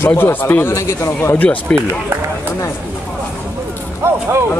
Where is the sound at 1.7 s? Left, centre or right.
Centre.